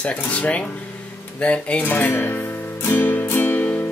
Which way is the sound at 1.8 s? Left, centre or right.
Left.